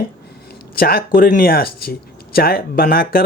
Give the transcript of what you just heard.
চা করে নিয়ে আসছি, चाय बनाकर।